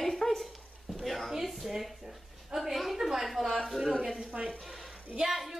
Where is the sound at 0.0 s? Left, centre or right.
Centre.